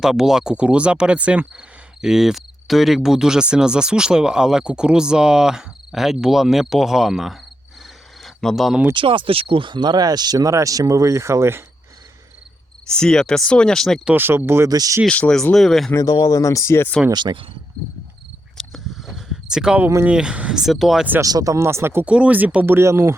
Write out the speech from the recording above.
Та була кукурудза перед цим. І в той рік був дуже сильно засушливий, але кукурудза геть була непогана. На даному участочку. Нарешті ми виїхали сіяти соняшник, то що були дощі, йшли зливи, не давали нам сіяти соняшник. Цікаво мені ситуація, що там у нас на кукурузі по бур'яну.